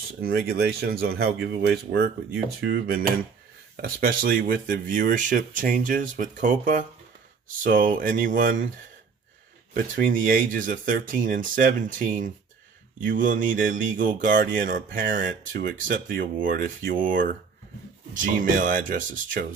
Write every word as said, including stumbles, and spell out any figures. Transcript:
And regulations on how giveaways work with YouTube, and then especially with the viewership changes with COPPA. So anyone between the ages of thirteen and seventeen, you will need a legal guardian or parent to accept the award if your Gmail address is chosen.